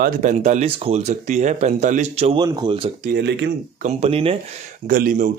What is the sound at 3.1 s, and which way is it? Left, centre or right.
Speech, right.